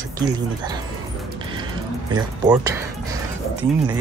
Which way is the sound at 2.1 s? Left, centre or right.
Centre.